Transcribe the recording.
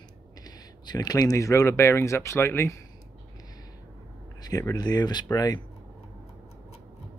Just going to clean these roller bearings up slightly. Let's get rid of the overspray.